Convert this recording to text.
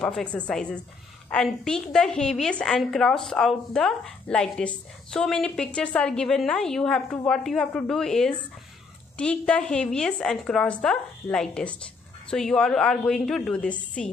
Of exercises. And tick the heaviest and cross out the lightest. So many pictures are given now. You have to, what you have to do is tick the heaviest and cross the lightest. So you all are going to do this. See.